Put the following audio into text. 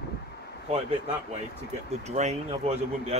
quite a bit that way to get the drain, otherwise I wouldn't be able